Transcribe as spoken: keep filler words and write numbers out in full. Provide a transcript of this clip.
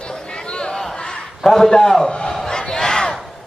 ข้าพเจ้า